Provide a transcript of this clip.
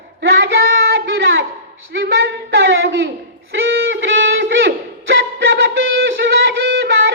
Rajadhiraj Shrimant Yogi Shri Shri Shri Chhatrapati Shivaji.